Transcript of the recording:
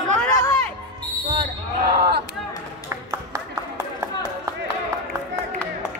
Come on, Alex!